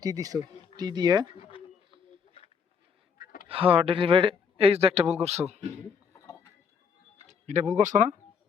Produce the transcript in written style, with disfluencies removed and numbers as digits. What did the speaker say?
টি দিছো, টি দিয়ে হ্যাঁ ডেলিভারি। এই যে একটা ভুল করছো, এটা ভুল করছো না?